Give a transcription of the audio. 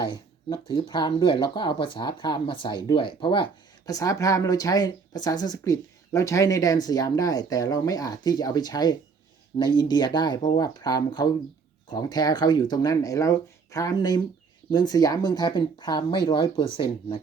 นับถือพราหมณ์ด้วย เราก็เอาภาษาพราหมณ์มาใส่ด้วย เพราะว่าภาษาพราหมณ์เราใช้ภาษาสันสกฤตเราใช้ในแดนสยามได้ แต่เราไม่อาจที่จะเอาไปใช้ ในอินเดียได้ เพราะว่าพราหมณ์เขา ของแท้เขาอยู่ตรงนั้นไอ้เราพราหมณ์ในเมืองสยามเมืองไทยเป็นพราหมณ์ไม่100%นะ